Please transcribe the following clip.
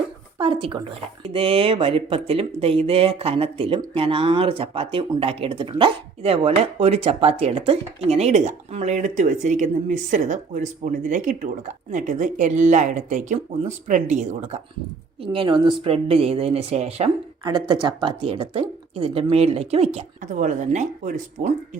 പരത്തിക്കൊണ്ടുവരാം. ഇതേ വലിപ്പത്തിലും ഇതേ കനത്തിലും ഞാൻ 6 ചപ്പാത്തി ഉണ്ടാക്കിയെടുത്തിട്ടുണ്ട്. ഇതേപോലെ ഒരു ചപ്പാത്തി എടുത്ത് ഇങ്ങനെ ഇടുക. നമ്മൾ എടുത്തു വെച്ചിരിക്കുന്ന മിശ്രിതം ഒരു സ്പൂൺ ഇതിലേക്ക് ഇട്ട് കൊടുക്കാം. എന്നിട്ടിത് എല്ലായിടത്തേക്കും ഒന്ന് സ്പ്രെഡ് ചെയ്ത് കൊടുക്കാം. ഇങ്ങനെ ഒന്ന് സ്പ്രെഡ് ചെയ്തതിന് ശേഷം അടുത്ത ചപ്പാത്തി എടുത്ത് ഇതിന്റെ മേളിലേക്ക് വയ്ക്കാം. അതുപോലെ തന്നെ ഒരു സ്പൂൺ.